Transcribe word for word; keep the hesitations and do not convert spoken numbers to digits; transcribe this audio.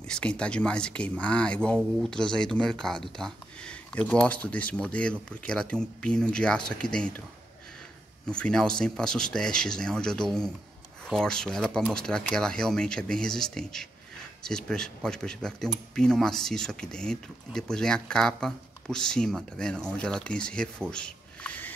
Esquentar demais e queimar, igual outras aí do mercado, tá? Eu gosto desse modelo porque ela tem um pino de aço aqui dentro. No final eu sempre faço os testes, né? Onde eu dou um forço ela para mostrar que ela realmente é bem resistente. Vocês podem perceber que tem um pino maciço aqui dentro e depois vem a capa por cima, tá vendo? Onde ela tem esse reforço.